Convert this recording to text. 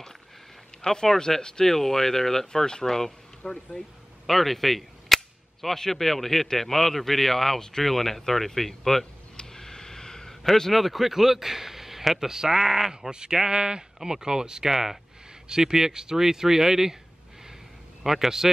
How far is that steel away there, that first row? 30 feet. 30 feet. So I should be able to hit that. My other video, I was drilling at 30 feet. But here's another quick look at the Sky or Sky. I'm gonna call it Sky. CPX3 380. Like I said,